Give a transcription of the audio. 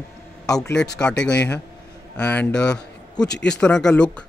Outlets काटे गए हैं एंड कुछ इस तरह का लुक।